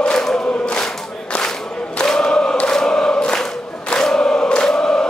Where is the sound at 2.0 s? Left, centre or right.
Centre.